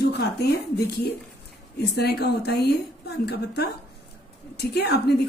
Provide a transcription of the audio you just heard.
जो खाते हैं। देखिए इस तरह का होता है ये पान का पत्ता, ठीक है। आपने देखा।